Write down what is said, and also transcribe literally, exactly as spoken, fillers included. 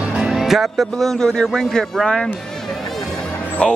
Tap the balloons with your wingtip, Ryan. Oh.